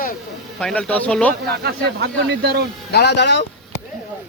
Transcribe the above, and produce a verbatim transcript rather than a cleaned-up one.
Final toss হলো। আকাশে ভাগ্য নির্ধারণ। দাঁড়াও দাঁড়াও।